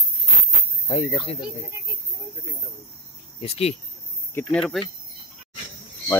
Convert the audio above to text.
भाई इधर से, इधर से। इसकी कितने रुपए?